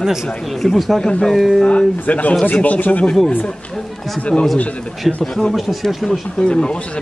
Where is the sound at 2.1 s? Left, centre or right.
Left.